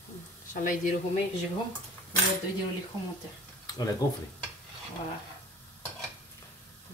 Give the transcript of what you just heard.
ان شاء الله يديروه ما يعجبهم ويردوا يديروا les commentaires. Elle a gonflé. Voilà.